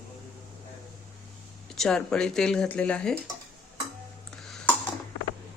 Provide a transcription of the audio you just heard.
4 पळी तेल घातलेलं आहे.